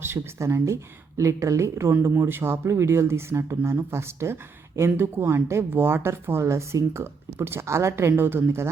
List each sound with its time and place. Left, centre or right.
0.0 s speech: right
1.9 s speech: right